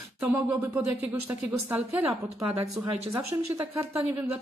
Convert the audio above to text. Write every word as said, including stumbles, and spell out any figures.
To mogłoby pod jakiegoś takiego stalkera podpadać, słuchajcie. Zawsze mi się ta karta, nie wiem dlaczego,